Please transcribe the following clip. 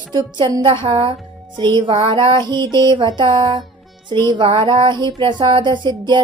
ఛందః శ్రీ వారాహి దేవత శ్రీ వారాహి ప్రసాద.